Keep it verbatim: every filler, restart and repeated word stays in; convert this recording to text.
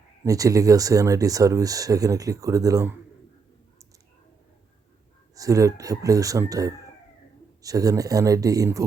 নিচে লিখে আছে এনআইডি সার্ভিস, সেখানে ক্লিক করে দিলাম। Select application type, সেখানে এনআইডি ইনফো।